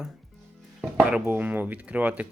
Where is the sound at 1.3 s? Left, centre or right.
Right.